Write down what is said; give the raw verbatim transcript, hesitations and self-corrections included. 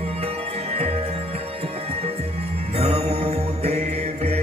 नमो देव्यै।